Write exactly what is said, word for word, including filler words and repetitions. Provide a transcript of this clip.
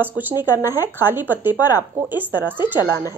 बस कुछ नहीं करना है, खाली पत्ते पर आपको इस तरह से चलाना है।